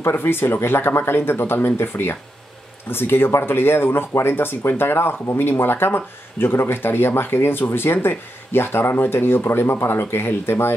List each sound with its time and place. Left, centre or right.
0.0 s speech: left